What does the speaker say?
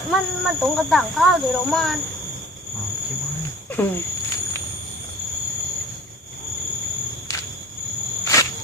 มันตรงกับต่างข้าวเดี๋ยวเรามา อ๋อใช่ไหม